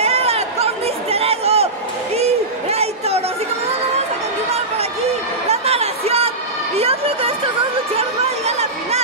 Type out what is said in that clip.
Con Mr. Ego y Rey Toro. Así como vamos a continuar por aquí la narración. Y yo creo que estos dos luchadores van a llegar a la final.